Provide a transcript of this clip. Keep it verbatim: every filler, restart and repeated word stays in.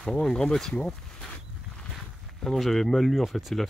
Vraiment un grand bâtiment. Ah non, j'avais mal lu en fait, c'est la